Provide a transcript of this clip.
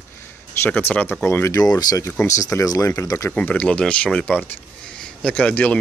Și că îți arată acolo în videouri всякие, cum se instalezi lămpile, dacă le cumperi de la dâns și așa mai departe. E ca дело.